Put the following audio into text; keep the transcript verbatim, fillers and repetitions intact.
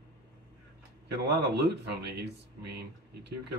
Get a lot of loot from these. I mean, you do get